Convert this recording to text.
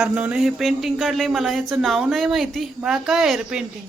अर्णवने हे पेंटिंग काढलंय, मला ह्याचं नाव नाही माहिती. बाळा, काय आहे रे पेंटिंग?